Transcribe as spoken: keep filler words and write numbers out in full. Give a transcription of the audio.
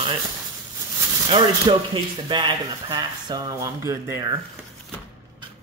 I already showcased the bag in the past, so I'm good there.